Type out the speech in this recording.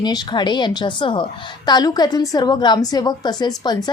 दिनेश खाडे यांच्यासह तालुक्यातील सर्व ग्रामसेवक तसेच पंचायत.